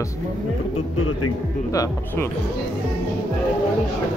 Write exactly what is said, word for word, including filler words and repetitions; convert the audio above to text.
Do, do the thing. Do the Да, абсолютно.